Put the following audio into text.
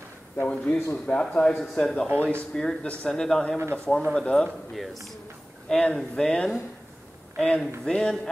That when Jesus was baptized, it said the Holy Spirit descended on him in the form of a dove? Yes. And then